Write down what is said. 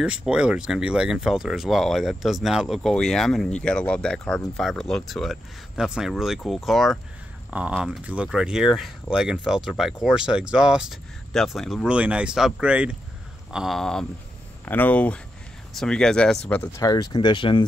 Your spoiler is going to be Lingenfelter as well. Like, that does not look OEM, and you got to love that carbon fiber look to it. Definitely a really cool car. If you look right here, Lingenfelter by Corsa exhaust. Definitely a really nice upgrade. I know some of you guys asked about the tires conditions.